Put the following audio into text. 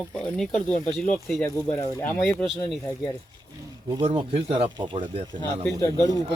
નીકળતું હોય, પછી લોક થઈ જાય ગોબર આવે એટલે. આમાં એ પ્રશ્ન નહીં થાય ક્યારે. ગોબરમાં ફિલ્ટર આપવા પડે બે ત્રણ નાના ફિલ્ટર ગળવું.